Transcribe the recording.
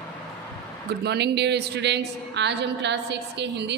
Good morning dear students, आज हम class 6 के हिंदी।